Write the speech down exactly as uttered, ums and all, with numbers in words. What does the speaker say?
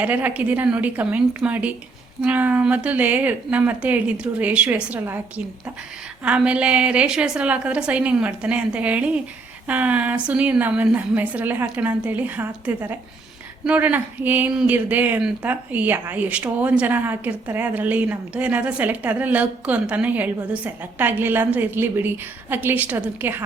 ಯಾರ್ಯಾರು ಹಾಕಿದ್ದೀರಾ ನೋಡಿ, ಕಮೆಂಟ್ ಮಾಡಿ. ಮೊದಲೇ ನಮ್ಮ ಅತ್ತೆ ಹೇಳಿದರು ರೇಷು ಹೆಸ್ರಲ್ಲಿ ಹಾಕಿ ಅಂತ. ಆಮೇಲೆ ರೇಷು ಹೆಸ್ರಲ್ಲಿ ಹಾಕಿದ್ರೆ ಸೈನ್ ಹೆಂಗೆ ಮಾಡ್ತಾನೆ ಅಂತ ಹೇಳಿ ಸುನಿ ನಮ್ಮ ನಮ್ಮ ಹೆಸರಲ್ಲೇ ಹಾಕೋಣ ಅಂತೇಳಿ ಹಾಕ್ತಿದ್ದಾರೆ. ನೋಡೋಣ ಹೆಂಗಿರ್ದೆ ಅಂತ. ಯಾ ಎಷ್ಟೊಂದು ಜನ ಹಾಕಿರ್ತಾರೆ, ಅದರಲ್ಲಿ ನಮ್ಮದು ಏನಾದರೂ ಸೆಲೆಕ್ಟ್ ಆದರೆ ಲಕ್ಕು ಅಂತಲೇ ಹೇಳ್ಬೋದು. ಸೆಲೆಕ್ಟ್ ಆಗಲಿಲ್ಲ ಅಂದರೆ ಇರಲಿ ಬಿಡಿ, ಅಟ್ಲೀಸ್ಟ್ ಅದಕ್ಕೆ.